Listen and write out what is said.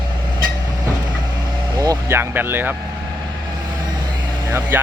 โอ้ยางแบนเลยครับ นะครับยาง